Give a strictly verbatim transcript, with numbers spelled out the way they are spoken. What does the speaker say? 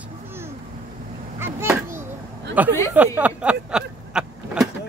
Mm-hmm. I'm busy. I'm busy.